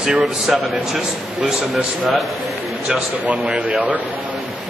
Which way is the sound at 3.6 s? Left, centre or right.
Right.